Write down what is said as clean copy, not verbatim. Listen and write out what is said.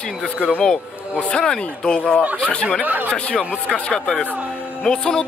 いんですけども、もうさらに動画は、写真は難しかったです。もうその。